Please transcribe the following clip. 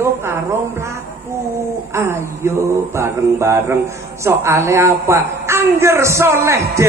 Karo mlaku, ayo bareng-bareng. Soalnya apa? Angger soleh.